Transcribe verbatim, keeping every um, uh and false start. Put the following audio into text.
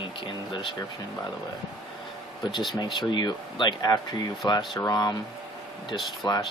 In the description, by the way. But just make sure you, like, after you flash the ROM, just flash.